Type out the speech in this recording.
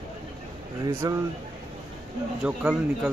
Result जो कल निकल।